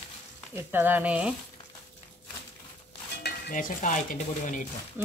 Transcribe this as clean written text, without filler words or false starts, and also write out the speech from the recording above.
ഇട്ടതാണേ. ലേശം കായത്തിന്റെ പൊടി വേണമെങ്കിൽ കിട്ടും.